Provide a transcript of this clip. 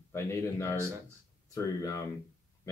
They need to know through.